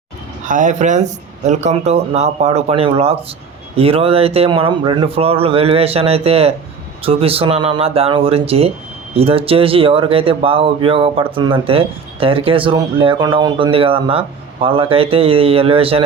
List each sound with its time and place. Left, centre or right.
0.4 s speech: right